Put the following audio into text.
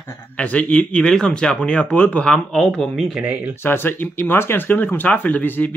Altså, I er velkommen til at abonnere både på ham og på min kanal. Så altså, I må også gerne skrive ned i kommentarfeltet, hvis I,